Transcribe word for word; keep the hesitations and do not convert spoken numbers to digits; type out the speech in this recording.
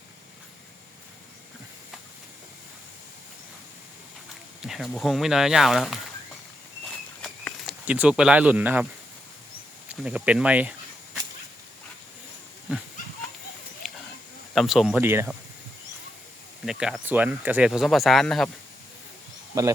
บกฮงไม่น้อยยาวนะครับ กินซุกไปหลายหลุ่นนะครับ นี่ก็เป็นไม้ ตำสมพอดีนะครับ บรรยากาศสวนเกษตรผสมผสานนะครับ บันไล